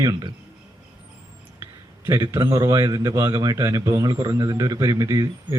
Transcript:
ചരിത്രം കുറവായതിന്റെ ഭാഗമായിട്ട് അനുഭവങ്ങൾ കുറഞ്ഞതിന്റെ ഒരു പരിമിതി.